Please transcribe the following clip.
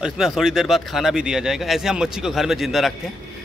और इसमें थोड़ी देर बाद खाना भी दिया जाएगा। ऐसे हम मच्छी को घर में ज़िंदा रखते हैं।